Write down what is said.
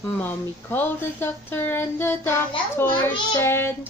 Mommy called the doctor and the doctor said,